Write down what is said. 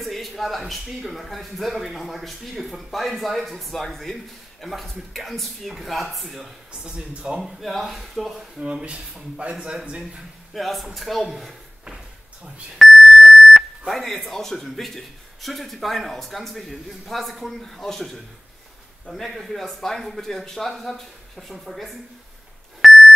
Sehe ich gerade einen Spiegel und da kann ich ihn selber nochmal gespiegelt von beiden Seiten sozusagen sehen. Er macht das mit ganz viel Grazie. Ist das nicht ein Traum? Ja, doch. Wenn man mich von beiden Seiten sehen kann. Ja, ist ein Traum. Träumchen. Gut. Beine jetzt ausschütteln, wichtig. Schüttelt die Beine aus, ganz wichtig. In diesen paar Sekunden ausschütteln. Dann merkt euch wieder das Bein, womit ihr gestartet habt. Ich habe schon vergessen.